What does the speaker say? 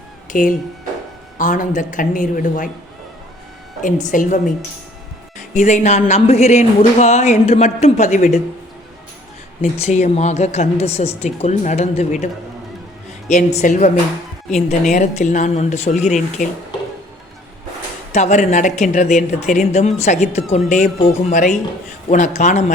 கேள், ஆனந்த கண்ணீர் விடுவாய். என் செல்வமே, இதை நான் நம்புகிறேன் முருகா என்று மட்டும் பதிவிடு. நிச்சயமாக கந்த சஷ்டிக்குள் நடந்துவிடும். என் செல்வமே, இந்த நேரத்தில் நான் ஒன்று சொல்கிறேன் கேள். தவறு நடக்கின்றது என்று தெரிந்தும் சகித்து கொண்டே போகும் வரை உனக்கான